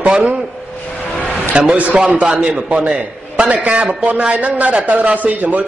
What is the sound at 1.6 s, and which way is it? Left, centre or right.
Speech, right.